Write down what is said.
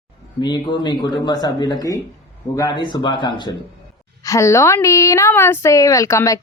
మీకు మీ కుటుంబ సభ్యులకి ఉగాది శుభాకాంక్షలు. హలో అండి, నమస్తే, welcome back.